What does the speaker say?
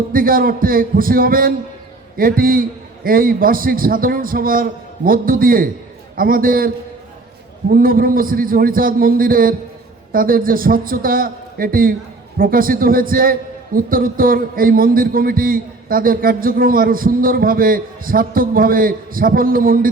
সত্যিকার অর্থে খুশি হবেন। এটি এই বার্ষিক সাধারণ সভার মধ্য দিয়ে আমাদের পূর্ণব্রহ্ম শ্রী হরিচাঁদ মন্দিরের তাদের যে স্বচ্ছতা এটি প্রকাশিত হয়েছে। উত্তরোত্তর এই মন্দির কমিটি তাদের কার্যক্রম আরও সুন্দরভাবে, সার্থকভাবে, সাফল্যমণ্ডিত।